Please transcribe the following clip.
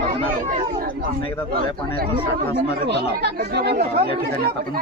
बघणार आहोत. पुन्हा एकदा गोड्या पाण्याचा साठा असणारे तलाव या ठिकाणी आता आपण.